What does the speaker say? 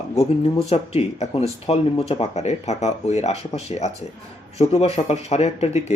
গভীর নিম্নচাপটি এখন স্থল নিম্নচাপ আকারে ঢাকা ও এর আশেপাশে আছে। শুক্রবার সকাল 8:30টার দিকে।